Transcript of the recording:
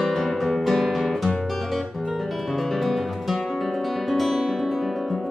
(no speech)